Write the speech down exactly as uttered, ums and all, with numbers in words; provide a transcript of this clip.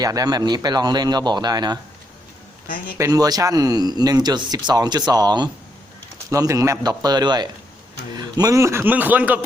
อยากได้แบบนี้ไปลองเล่นก็บอกได้นะ เป็นเวอร์ชั่น หนึ่งจุดสิบสองจุดสอง รวมถึง map dropper ด้วย มึง มึงควรกด